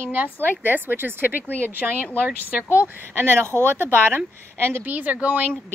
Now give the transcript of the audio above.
Nest like this, which is typically a giant large circle and then a hole at the bottom, and the bees are going